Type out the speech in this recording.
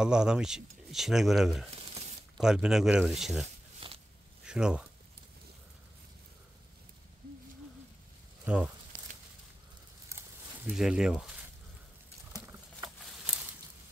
Allah adamı içine göre verir. Kalbine göre verir içine. Şuna bak. Şuna bak. Güzelliğe bak.